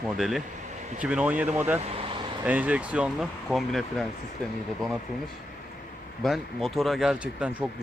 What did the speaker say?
Modeli. 2017 model, enjeksiyonlu kombine fren sistemiyle donatılmış. Ben motora gerçekten çok